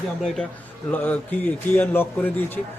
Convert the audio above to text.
আমরা এটা কি অ্যান্ড লক করে দিয়েছি।